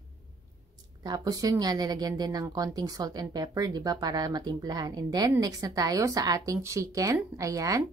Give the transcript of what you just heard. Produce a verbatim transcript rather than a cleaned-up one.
Tapos yun nga, nilagyan din ng konting salt and pepper, di ba, para matimplahan. And then, next na tayo sa ating chicken. Ayan.